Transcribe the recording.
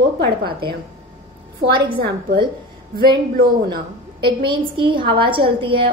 पढ़ पाते हैं। For example, wind blow होना, it means कि हवा चलती है।